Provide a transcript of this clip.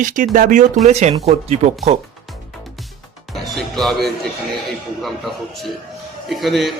সৃষ্টির দাবিও তুলেছেন কর্তৃপক্ষ। সেই ক্লাবের যেখানে এই প্রোগ্রামটা হচ্ছে, এখানে।